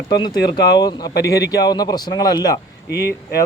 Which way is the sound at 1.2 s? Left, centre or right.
Left.